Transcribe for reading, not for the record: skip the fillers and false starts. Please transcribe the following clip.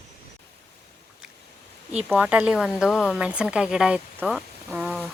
ಈ ಪಾಟಲ್ಲಿ ಒಂದು ಮೆಣಸಿನ್ಕಾಯಿ ಗಿಡ ಇತ್ತು.